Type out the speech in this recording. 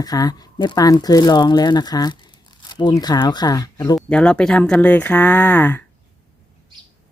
นะคะแม่ปานเคยลองแล้วนะคะ ปูนขาวค่ะ เดี๋ยวเราไปทำกันเลยค่ะ